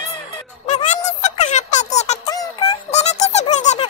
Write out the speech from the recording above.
भगवान ने सबको हाथ पैर दिए पर तुमको देना कैसे भूल गए।